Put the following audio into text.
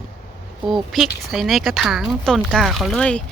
ปลูกพริกใส่ในกระถางต้นกล้าเขาเลย